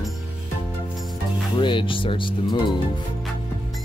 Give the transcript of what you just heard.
The bridge starts to move.